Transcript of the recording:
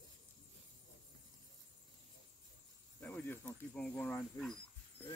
Then we're just gonna keep on going around the field.